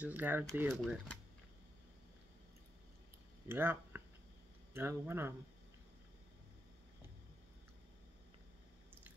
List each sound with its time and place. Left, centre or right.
0.0 s speech: centre
3.4 s speech: centre